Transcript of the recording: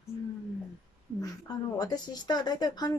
うん。私、下、だいたいパン